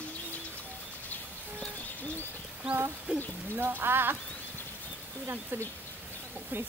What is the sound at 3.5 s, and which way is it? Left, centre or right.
Speech, right.